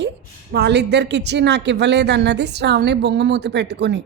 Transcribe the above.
వాళ్ళిద్దరికి ఇచ్చి నాకు ఇవ్వలేదన్నది శ్రావణి బొంగమూతి పెట్టుకుని.